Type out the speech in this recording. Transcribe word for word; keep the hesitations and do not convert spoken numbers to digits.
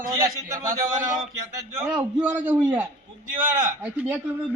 જે ખેતરમાં જવાના હો, કહેતા જ જો. અરે ઉગી વાળા જવું યાર. ઉપજી વાળા. અહીંથી બે કિલોમીટર.